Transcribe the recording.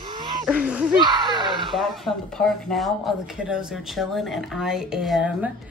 I'm back from the park now. All the kiddos are chilling and I am